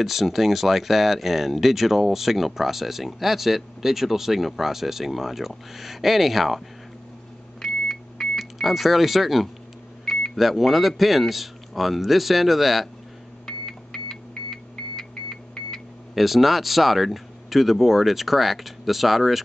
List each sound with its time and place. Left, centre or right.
0.0 s speech: centre
7.6 s beep: centre
8.4 s speech: centre
13.5 s a sound: centre
16.2 s speech: centre